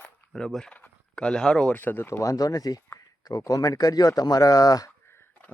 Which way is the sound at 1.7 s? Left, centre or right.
Left.